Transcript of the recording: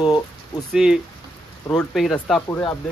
तो उसी रोड पे ही रस्तापुर है, आप देख।